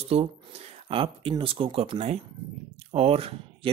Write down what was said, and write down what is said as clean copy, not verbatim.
दोस्तों, आप इन नुस्खों को अपनाएं और।